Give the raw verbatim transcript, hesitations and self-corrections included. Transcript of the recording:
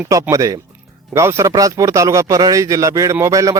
टॉपमध्ये. गाव सरफराजपूर, तालुका परळी, जिल्हा Beed. Mobile number.